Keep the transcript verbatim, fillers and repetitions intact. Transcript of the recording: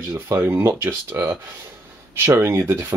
Of foam, not just uh, showing you the different